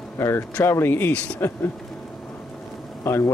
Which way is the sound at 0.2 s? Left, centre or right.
Left.